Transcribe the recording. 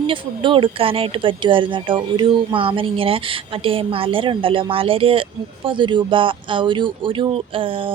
Food കൊടുക്കാനായിട്ട് പറ്റുമായിരുന്നു കേട്ടോ. ഒരു മാമനിങ്ങനെ മറ്റേ മലരുണ്ടല്ലോ, മലര് 30 രൂപ ഒരു.